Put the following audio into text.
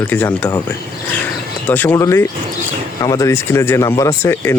জানতে হবে। দর্শক মণ্ডলী, আমাদের স্ক্রিনে যে নাম্বার আছে এই।